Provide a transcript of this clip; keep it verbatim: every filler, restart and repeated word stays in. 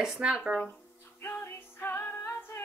It's not, girl.